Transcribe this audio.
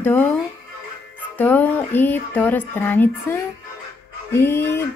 До 102 страница и